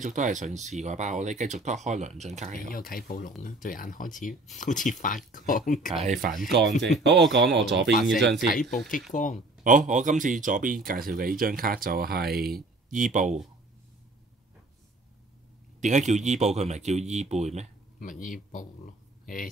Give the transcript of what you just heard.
續都係上次嗰包，我哋繼續都係開兩張卡嘅。呢個啟暴龍啊，對眼開始好似發光咁。係反光啫。好，我講我左邊呢張先。啟暴激光。好，我今次左邊介紹嘅呢張卡就係伊布。點解叫伊布？佢唔係叫伊貝咩？咪伊布咯。